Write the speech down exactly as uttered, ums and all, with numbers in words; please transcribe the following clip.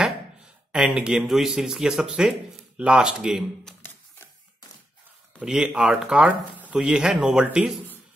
है end game, जो इस सीरीज की है सबसे लास्ट गेम। और ये आर्ट कार्ड, तो ये है नोवेल्टीज।